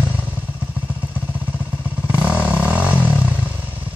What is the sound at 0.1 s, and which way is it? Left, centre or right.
Vehicle, right.